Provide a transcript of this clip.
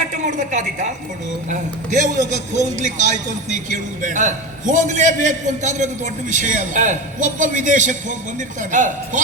ಮಾಡುವುದಕ್ಕಾದೀತಾ? ನೋಡು, ದೇವಲೋಕಕ್ಕೆ ಹೋಗ್ಲಿಕ್ಕೆ ಆಯ್ತು ಅಂತ ನೀ ಕೇಳುವುದು ಬೇಡ. ಹೋಗ್ಲೇಬೇಕು ಅಂತಾದ್ರೆ ಅದು ದೊಡ್ಡ ವಿಷಯ ಅಲ್ಲ. ಒಬ್ಬ ವಿದೇಶಕ್ಕೆ ಹೋಗಿ ಬಂದಿರ್ತಾನೆ.